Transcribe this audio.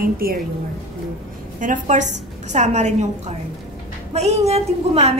Interior. And of course, kasama rin yung card. Maingat yung gumamit.